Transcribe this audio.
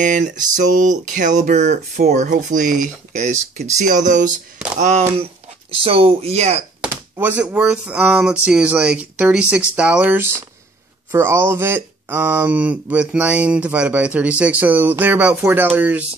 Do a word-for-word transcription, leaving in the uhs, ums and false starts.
And Soul Calibur four. Hopefully you guys can see all those. Um, so yeah, was it worth, um, let's see, it was like thirty-six dollars for all of it, um, with nine divided by thirty-six, so they're about four dollars.